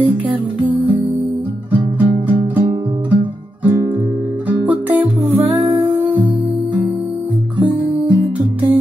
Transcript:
Querubim. O tempo vai, quanto tempo.